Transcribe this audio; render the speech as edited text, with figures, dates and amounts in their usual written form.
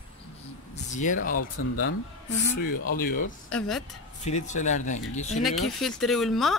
Yer altından suyu alıyor. Evet. Filtrelerden geçiriyor. هنا كيفلتريو الماء.